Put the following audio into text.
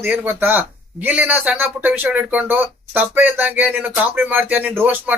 ಏನ್ ಗೊತ್ತಾ? ಗಿಲ್ಲಿನ ಸಣ್ಣ ಪುಟ್ಟ ವಿಷಯಗಳು ಇಟ್ಕೊಂಡು ತಪ್ಪೇ ಇಲ್ದಂಗೆ ನೀನು ಕಾಮಿಡಿ ಮಾಡ್ತೀಯ, ನೀನ್ ರೋಸ್ಟ್.